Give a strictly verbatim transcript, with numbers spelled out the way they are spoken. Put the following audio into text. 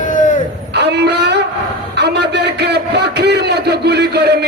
আমরা আমাদেরকে পাখির মতো গুলি করে।